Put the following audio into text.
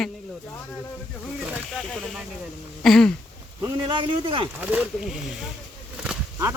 हुंगणी लागली होती काय? आता.